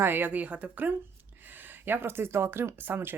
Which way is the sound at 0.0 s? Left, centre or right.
Right.